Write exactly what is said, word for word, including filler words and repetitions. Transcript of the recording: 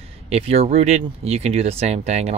If you're rooted, you can do the same thing. And